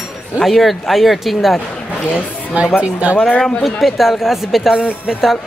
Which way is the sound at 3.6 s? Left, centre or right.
Centre.